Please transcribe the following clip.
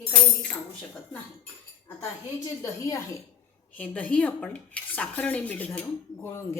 हे काही मी सांगू शकत नाही. आता हे जे दही आहे, हे दही आपण साखर आणि मीठ घालून घोळून घेतो.